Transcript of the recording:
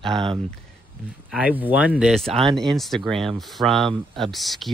I won this on Instagram from